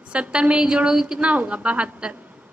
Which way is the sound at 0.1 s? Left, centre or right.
Right.